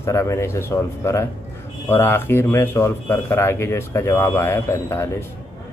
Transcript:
तरह मैंने इसे सॉल्व करा है और आखिर में सॉल्व कर कर आके जो इसका जवाब आया 45।